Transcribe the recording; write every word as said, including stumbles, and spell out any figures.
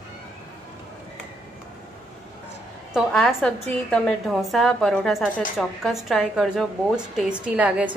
તો આ સબ્જી તમે ઢોસા પરોઠા સાથે ચોક્કસ ટ્રાય કરજો, બહુ જ ટેસ્ટી લાગે છે.